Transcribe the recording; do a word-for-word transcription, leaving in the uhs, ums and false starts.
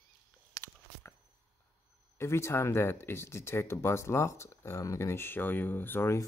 Every time that it detect the bus locked, I'm gonna show you, sorry.